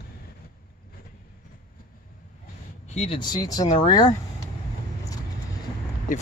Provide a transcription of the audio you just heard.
Heated seats in the rear. If